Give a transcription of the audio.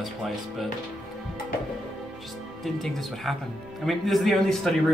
Place, but just didn't think this would happen. I mean, this is the only study room.